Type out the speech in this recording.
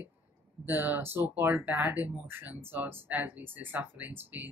The so-called bad emotions, or as we say, sufferings, pain.